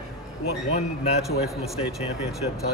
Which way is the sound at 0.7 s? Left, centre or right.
Left.